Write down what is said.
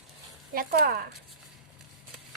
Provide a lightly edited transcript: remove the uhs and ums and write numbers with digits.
แล้วก็